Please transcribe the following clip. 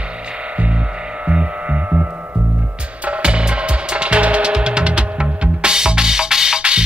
(no speech)